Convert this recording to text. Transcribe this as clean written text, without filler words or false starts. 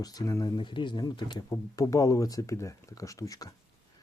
Ціни на них різні, ну таке, побалуватися піде така штучка.